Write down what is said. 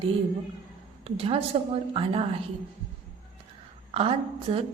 देव तुझ्यासमोर आला आहे. आज जर.